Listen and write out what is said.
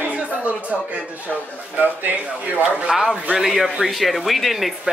Just a little token to show. No, thank you. I really appreciate it. We didn't expect.